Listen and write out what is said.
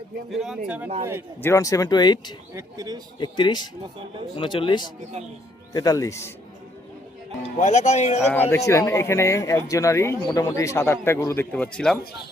01728 31 39 43। দেখছিলেন এখানে একজনারই মোটামুটি 7-8টা গরু দেখতে পাচ্ছিলাম।